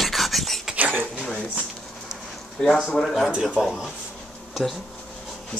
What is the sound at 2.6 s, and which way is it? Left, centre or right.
Speech, centre.